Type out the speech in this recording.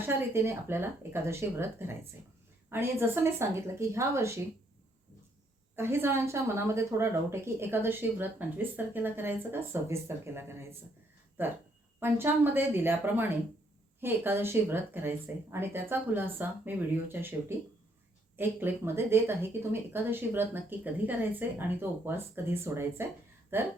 अशा रीतीने आपल्याला एकादशी व्रत करायचे. आणि जसं मी सांगितलं की ह्या वर्षी काही जणांच्या मनामध्ये थोडा डाऊट आहे की एकादशी व्रत 25 तारखेला करायचं का 26 तारखेला करायचं. तर पंचांगमध्ये दिल्याप्रमाणे हे एकादशी व्रत करायचे आणि त्याचा खुलासा मी व्हिडिओच्या शेवटी एक क्लिपमध्ये देत आहे की तुम्ही एकादशी व्रत नक्की कधी करायचे आणि तो उपवास कधी सोडायचा आहे. तर.